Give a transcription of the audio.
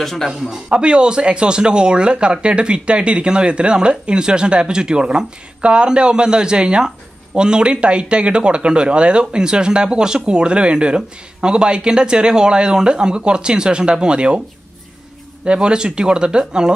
ടാപ്പും വേണം. അപ്പോൾ ഈ ഓസ് എക്സോസിന്റെ ഹോളിൽ കറക്റ്റായിട്ട് ഫിറ്റായിട്ട് ഇരിക്കുന്ന വിധത്തിൽ നമ്മൾ ഇൻസുലേഷൻ ടാപ്പ് ചുറ്റി കൊടുക്കണം. കാറിന്റെ ആകുമ്പോൾ എന്താ വെച്ച് കഴിഞ്ഞാൽ ഒന്നുകൂടി ടൈറ്റ് ആക്കിയിട്ട് കൊടുക്കേണ്ടി വരും. അതായത് ഇൻസുലേഷൻ ടാപ്പ് കുറച്ച് കൂടുതൽ വേണ്ടി വരും. നമുക്ക് ബൈക്കിന്റെ ചെറിയ ഹോളായതുകൊണ്ട് നമുക്ക് കുറച്ച് ഇൻസുലേഷൻ ടാപ്പ് മതിയാവും. ഇതേപോലെ ചുറ്റി കൊടുത്തിട്ട് നമ്മൾ